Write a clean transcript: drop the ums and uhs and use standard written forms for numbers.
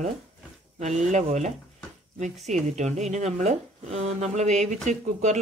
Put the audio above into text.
നല്ലപോലെ മിക്സ് ചെയ്തിട്ടുണ്ട്. ഇനി നമ്മൾ വേവിച്ച് കുക്കറിൽ.